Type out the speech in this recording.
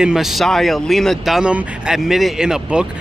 Messiah, Lena Dunham admitted in a book.